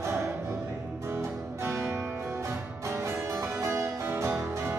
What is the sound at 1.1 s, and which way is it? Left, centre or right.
Music, right.